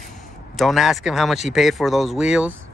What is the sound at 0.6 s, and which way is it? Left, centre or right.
Speech, centre.